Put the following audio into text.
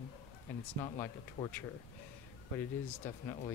And it's not like a torture, but it is definitely.